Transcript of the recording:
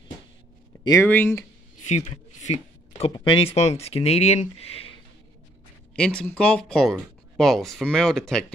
Earring, few couple pennies, one it's Canadian, and some golf balls for metal detecting.